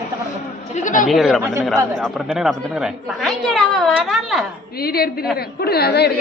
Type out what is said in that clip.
நான் வீடியோ எடுக்கிறேன், அப்புறம் தின்னுக்கிறேன், அப்புறம் தின்னுக்கிறேன், அப்புறம் தின்னுக்கிறேன். வாங்கிடா, அவன் வரான்ல. வீடியோ எடுத்துக்கிறேன், கொடுங்க, அதான் எடுக்கிறேன்.